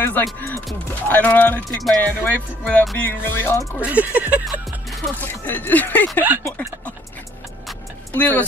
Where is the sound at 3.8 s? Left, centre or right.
Right.